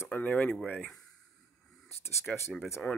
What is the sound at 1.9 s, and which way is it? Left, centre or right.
Speech, left.